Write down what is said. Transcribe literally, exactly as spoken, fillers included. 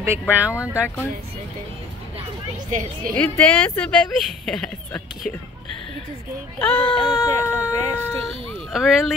Big brown one, dark one? Yes, right there. He's dancing. You dancing, baby? Yeah, it's so cute. He just gave the other elephant a branch to eat. Really?